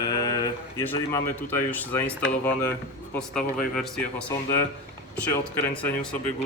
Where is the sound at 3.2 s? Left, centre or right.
Centre.